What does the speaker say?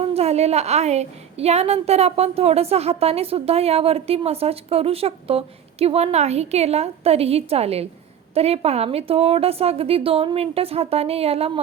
झालेला आहे. यानंतर आपण थोडंसं हाताने सुद्धा यावरती मसाज करू शकतो किंवा नाही केला तरीही चालेल. तर हे पहा, मी थोडंसं अगदी 2 मिनिटंच हाताने याला.